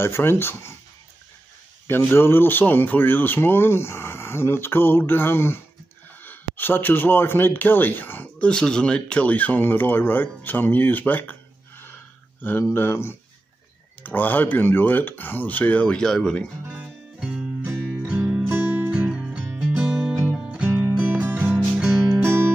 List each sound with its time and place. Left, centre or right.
0.0 s speech: left
1.9 s speech: left
8.4 s speech: centre; by 11.3 s left
12.4 s speech: left
14.0 s speech: left
16.0 s speech: centre
17.2 s music: centre; by 18.9 s right
18.9 s music: right
20.6 s music: right
21.8 s music: centre
22.2 s music: right